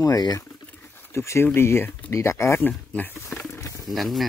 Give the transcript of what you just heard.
Rồi chút xíu đi đặt ếch nữa nè. Đánh.